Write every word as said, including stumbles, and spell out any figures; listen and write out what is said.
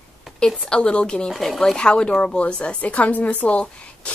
It's a little guinea pig. Like, how adorable is this? It comes in this little